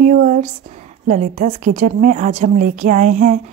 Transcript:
Viewers, ललिता's kitchen में आज हम लेके आए हैं।